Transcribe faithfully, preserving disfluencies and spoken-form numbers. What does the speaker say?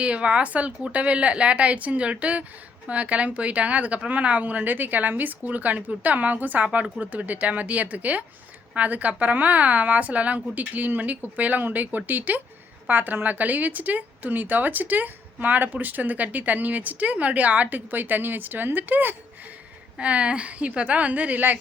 வாசல் கூட்டவே இல்லை, லேட் ஆயிடுச்சுன்னு சொல்லிட்டு கிளம்பி போயிட்டாங்க. அதுக்கப்புறமா நான் அவங்க ரெண்டு பேர்த்தையும் கிளம்பி ஸ்கூலுக்கு அனுப்பி விட்டு அம்மாவுக்கும் சாப்பாடு கொடுத்து விட்டுட்டேன் மதியத்துக்கு. அதுக்கப்புறமா வாசலெல்லாம் கூட்டி க்ளீன் பண்ணி குப்பையெல்லாம் கொண்டு போய் கொட்டிட்டு, பாத்திரமெல்லாம் கழுவி வச்சுட்டு, துணி துவைச்சிட்டு, மாடை பிடிச்சிட்டு வந்து கட்டி தண்ணி வச்சுட்டு, மறுபடியும் ஆட்டுக்கு போய் தண்ணி வச்சுட்டு வந்துட்டு இப்போ தான் வந்து ரிலாக்ஸ்.